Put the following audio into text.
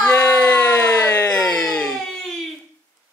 Yay!